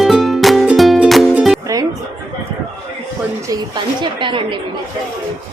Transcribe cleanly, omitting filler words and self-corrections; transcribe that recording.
Friends, కొంచెం ఈ పని చెప్పానండి వీళ్ళిద్దరికి.